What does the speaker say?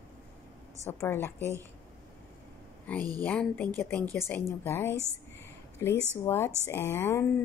Super laki. Ayan, thank you, thank you sa inyo guys. Please watch and